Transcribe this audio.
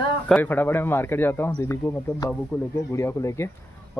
कभी फटाफट मैं मार्केट जाता हूँ दीदी को मतलब बाबू को लेके, गुड़िया को लेके।